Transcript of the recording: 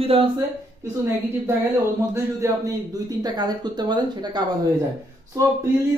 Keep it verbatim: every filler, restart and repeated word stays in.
আছে, কিছু নেগেটিভ দেখালে ওর মধ্যে যদি আপনি দুই তিনটা কালেক্ট করতে পারেন, সেটা কাভার হয়ে যায়। সো প্রিলি।